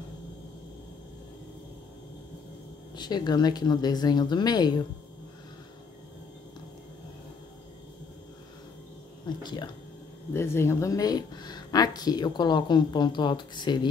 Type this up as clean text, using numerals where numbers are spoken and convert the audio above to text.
Chegando aqui no desenho do meio. Aqui, ó, desenho do meio. Aqui eu coloco um ponto alto que seria.